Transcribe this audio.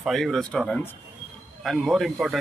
Five restaurants and more important.